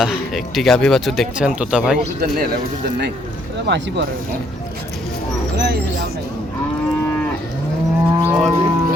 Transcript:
একটি গাভী বাছুর দেখছেন তোতা ভাই। ওষুধ নেই, ওষুধ নেই। মাসি পরে।